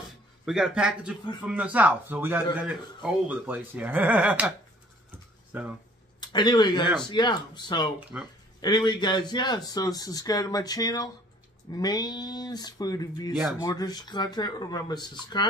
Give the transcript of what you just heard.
We got a package of food from the South, so we got it all over the place here. So anyway, guys, yeah. So anyway, guys, yeah. So subscribe to my channel, Maine's Food Reviews. Yes. More content. Remember, subscribe.